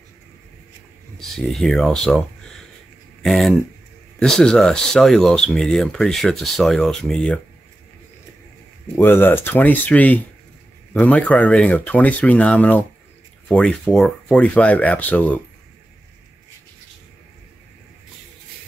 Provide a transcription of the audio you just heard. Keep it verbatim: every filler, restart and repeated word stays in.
You see it here also. And this is a cellulose media. I'm pretty sure it's a cellulose media with a twenty-three, with a micron rating of twenty-three nominal, forty-four, forty-five absolute.